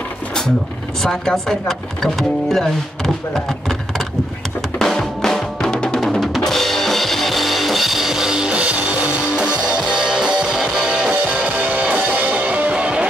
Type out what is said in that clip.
ซานกาเซ่ครับกับเพลงนี้เลยบูมเมอแรง